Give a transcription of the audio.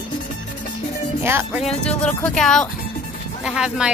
Yep, we're gonna do a little cookout. I have my